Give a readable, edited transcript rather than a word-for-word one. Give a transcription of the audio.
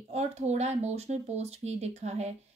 और थोड़ा emotional post भी लिखा है।